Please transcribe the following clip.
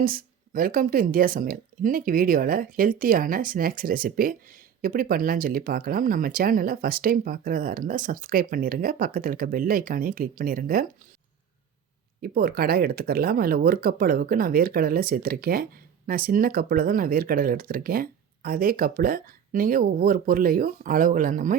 Friends, welcome to India சமையல். இன்றைக்கி வீடியோவில் ஹெல்த்தியான ஸ்நாக்ஸ் ரெசிபி எப்படி பண்ணலான்னு சொல்லி பார்க்கலாம். நம்ம சேனலை ஃபஸ்ட் டைம் பார்க்குறதா இருந்தால் சப்ஸ்கிரைப் பண்ணிடுங்க. பக்கத்தில் இருக்க பெல் ஐக்கானையும் கிளிக் பண்ணிடுங்க. இப்போ ஒரு கடாய் எடுத்துக்கலாம். அதில் ஒரு கப் அளவுக்கு நான் வேர்க்கடலை சேர்த்துருக்கேன். நான் சின்ன கப்பில் தான் நான் வேர்க்கடலை எடுத்திருக்கேன். அதே கப்பில் நீங்கள் ஒவ்வொரு பொருளையும் அளவுகளை நம்ம